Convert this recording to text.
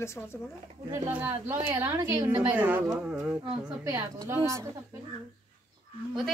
उठेर लगाइहाल न, केही हुन्न बाहिर। सबै आएको लगा त सबै।